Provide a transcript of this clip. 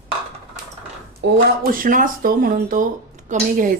ओवा उष्ण असतो म्हणून तो कमी घ्यायचा.